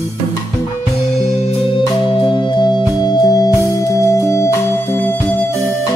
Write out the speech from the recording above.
(no speech)